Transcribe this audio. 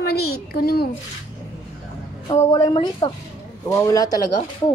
Maliit, kunin mo. Nawawala yung maliit ah. Nawawala talaga? Oo.